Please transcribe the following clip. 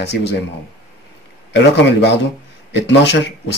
هسيبه زي ما هو. الرقم اللي بعده 12.